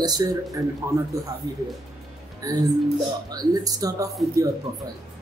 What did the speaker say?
Pleasure and honor to have you here. And let's start off with your profile.